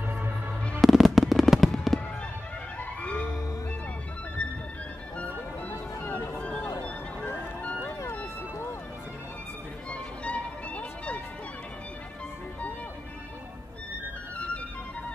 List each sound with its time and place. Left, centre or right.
0.7 s fireworks: centre
3.0 s music: centre
6.4 s a sound: centre
7.2 s music: left
9.8 s music: centre